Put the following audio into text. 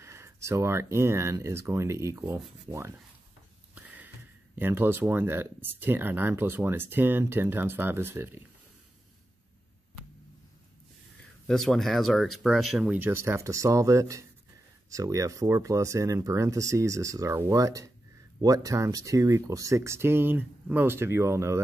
So our n is going to equal 1. N plus 1, that's 10, or 9 plus 1 is 10. 10 times 5 is 50. This one has our expression. We just have to solve it. So we have 4 plus n in parentheses. This is our what. What times 2 equals 16. Most of you all know that.